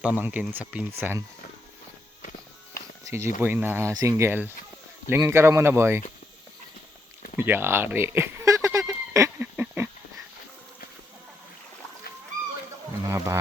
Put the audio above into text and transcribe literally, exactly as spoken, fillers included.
Pamangkin sa pinsan. Si G-Boy na single. Lingon ka raw muna, boy. Yari. Yung mga.